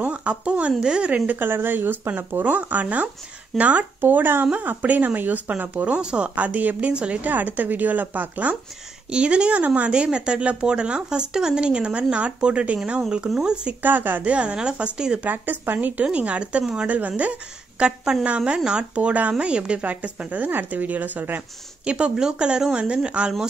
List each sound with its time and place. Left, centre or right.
0.0 s a woman's voice: right
2.5 s a woman's voice: right
4.0 s speech: right
4.5 s a woman's voice: right
5.9 s a woman's voice: right
9.1 s speech: centre
13.8 s a woman's voice: right
14.3 s speech: right
15.2 s a woman's voice: right
16.1 s a woman's voice: right
21.8 s speech: right